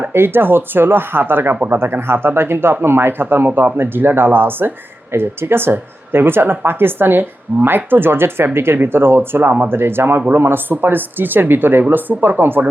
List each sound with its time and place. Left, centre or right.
0.0 s speech: right